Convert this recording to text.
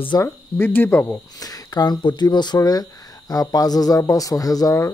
বৃদ্ধি পাব, কাৰণ প্ৰতি বছৰে 5000 বা 6000।